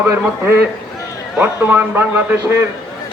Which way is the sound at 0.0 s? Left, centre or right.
Right.